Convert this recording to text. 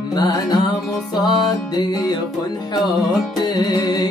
ما أنا مصدق يخون حبي.